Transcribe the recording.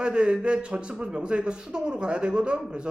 되는데 전치사 플러스 명사니까 수동으로 가야 되거든. 그래서.